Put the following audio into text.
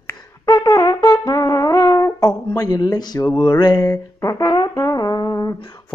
Ọmọyẹlé Sowore.